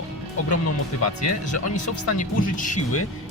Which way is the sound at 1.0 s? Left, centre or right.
Left.